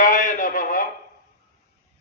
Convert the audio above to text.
నమః.